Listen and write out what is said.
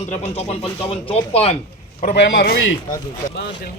53, 54, 55, 54. બરોબર, એમાં રવિ.